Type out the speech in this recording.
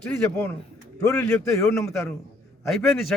చెప్పను, స్టోరీలు చెప్తే ఎవరు నమ్ముతారు? అయిపోయింది.